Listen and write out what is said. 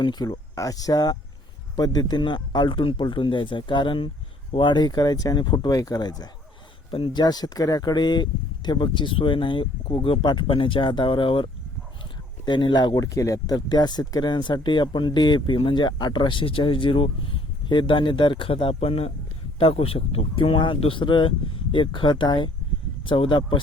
2 kilo अशा पद्धतीनं आलटून पलटून द्यायचं आहे, कारण वाढही करायची आणि फुटवाही करायचा आहे. पण ज्या शेतकऱ्याकडे ठिबकची सोय नाही, उगं पाटपाण्याच्या आधारावर त्यांनी लागवड केल्या, तर त्या शेतकऱ्यांसाठी आपण DAP म्हणजे 1840 0 हे दाणेदार खत आपण टाकू शकतो किंवा दुसरं एक खत आहे 14.